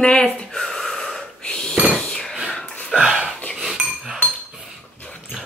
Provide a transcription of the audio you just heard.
Nasty.